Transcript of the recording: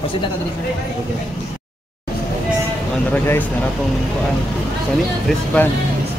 Proceed na ta diri, sir. Okay. Oh, nara guys, nara tong kuan. So ni wristband.